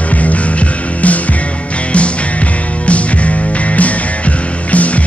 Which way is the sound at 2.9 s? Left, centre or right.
Left.